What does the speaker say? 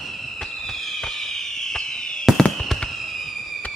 (no speech)